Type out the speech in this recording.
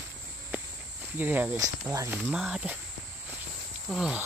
Get out of this bloody mud. Oh.